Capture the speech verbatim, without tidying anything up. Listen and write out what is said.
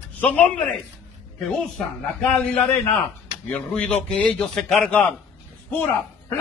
Son hombres que usan la cal y la arena, y el ruido que ellos se cargan es pura.